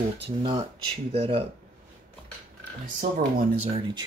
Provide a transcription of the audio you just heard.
To not chew that up. My silver one is already chewed.